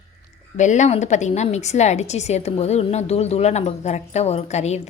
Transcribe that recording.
வெல்லம் வந்து பார்த்திங்கன்னா மிக்சியில் அடித்து சேர்த்தும் போது இன்னும் தூள் தூளாக நமக்கு கரெக்டாக வரும் கரையிறது.